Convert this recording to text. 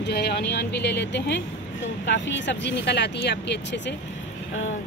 जो है ऑनियन भी ले लेते हैं, तो काफ़ी सब्ज़ी निकल आती है आपकी अच्छे से।